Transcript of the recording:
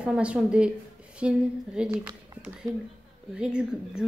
Formation des fines réticules.